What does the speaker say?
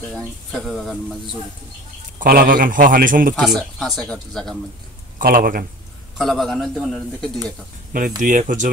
আঁই পেঁপে বাগানর মাঝে জড়িত। কলা বাগান হহানি সম্পত্তি? 5 একর জাগার মধ্যে। কলা বাগান? কলা বাগান মধ্যে মনে করেন দেখি 2 একর। মানে 2 একর জমি।